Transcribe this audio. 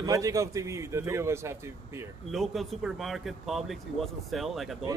Magic of TV, the three of us have to beer. Local supermarket, Publix, it was on sale like $1.